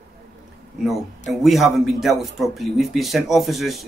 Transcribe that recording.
No, and we haven't been dealt with properly. We've been sent officers.